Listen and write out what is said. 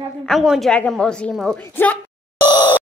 I'm going Dragon Ball Z mode.